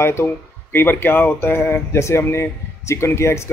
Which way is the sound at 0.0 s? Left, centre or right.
Left.